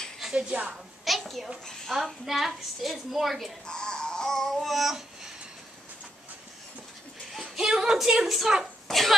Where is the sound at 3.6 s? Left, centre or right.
Centre.